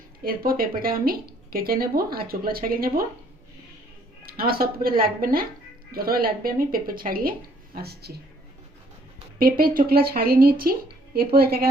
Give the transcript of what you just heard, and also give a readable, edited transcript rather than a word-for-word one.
এরপর পেঁপেটা আমি কেটে নেব আর চোকলা ছাড়িয়ে নেব। আমার সব পেঁপেটা লাগবে না, যতটা লাগবে আমি পেঁপে ছাড়িয়ে আসছি। পেঁপে চোকলা ছাড়িয়ে নিয়েছি। এরপর এটাকে